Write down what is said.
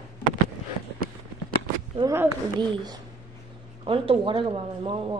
We have these. I want the water by my mom.